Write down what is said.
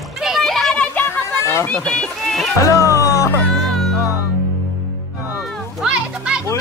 Hello! Oh, ito pa! Ito.